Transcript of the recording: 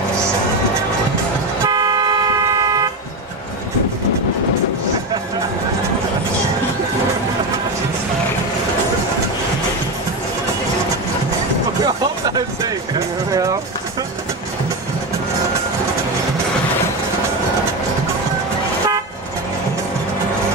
Je hand uitsteken. Ja.